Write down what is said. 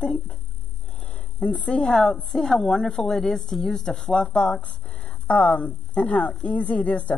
Think. And see how wonderful it is to use the FluffBox, and how easy it is to